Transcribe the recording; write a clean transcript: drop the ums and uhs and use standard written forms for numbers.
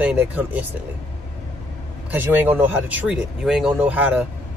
That come instantly. Because you ain't gonna know how to treat it. You ain't gonna know how to.